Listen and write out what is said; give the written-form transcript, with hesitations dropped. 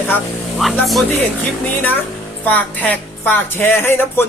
ครับสำหรับคนที่เห็นคลิปนี้นะ ฝากแท็กฝากแชร์ให้นพล